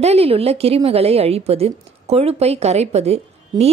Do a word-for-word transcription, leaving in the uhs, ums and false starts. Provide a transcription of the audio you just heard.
உடலில் உள்ள கிருமிகளை அழிப்பது, கொழுப்பை கரைப்பது, நீர்.